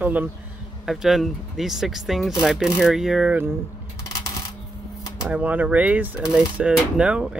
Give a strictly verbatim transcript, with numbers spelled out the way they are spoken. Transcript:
Told them I've done these six things and I've been here a year and I want a raise, and they said no.